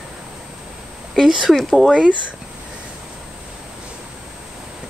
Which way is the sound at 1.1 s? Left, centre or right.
Centre.